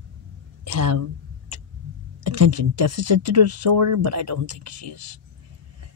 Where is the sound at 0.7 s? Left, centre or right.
Right.